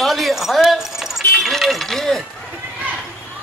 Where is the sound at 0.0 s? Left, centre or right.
Centre.